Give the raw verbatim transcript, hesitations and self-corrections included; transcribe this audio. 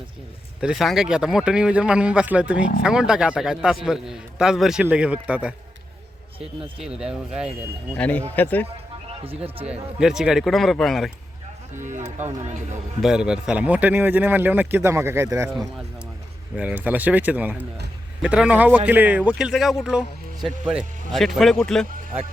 तरी सांगा की आता मोठं नियोजन म्हणून बसलाय तुम्ही, सांगून टाका आता. काय तासभर तासभर शिल्लक आहे फक्त आता. शेटनच केलं, त्यामुळे काय आयडिया नाही. आणि ह्याचं? ह्याची घरची गाडी. घरची गाडी कुणाबरोबर पळणार आहे? ती पाहुण्यांना दिली. बरं बरं, चला, मोठं नियोजन आहे म्हणल्यावर नक्कीच धमाका काहीतरी असणार. माझा मागा. बरं बरं, चला, शुभेच्छा तुम्हाला. धन्यवाद. मित्रांनो, हा वकील आहे. वकीलचं गाव कुठलं? शेटफळे. शेटफळे कुठलं?